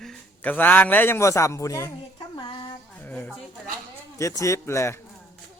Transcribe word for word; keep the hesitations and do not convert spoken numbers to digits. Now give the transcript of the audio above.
กระสร้างแล้วยังบ่ซ้ำผู้นี้ จ้างเห็ดข้าวหมาก เออเจ็ดสิบแหละ.